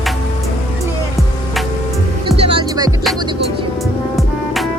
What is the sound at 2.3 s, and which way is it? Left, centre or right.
Music, centre.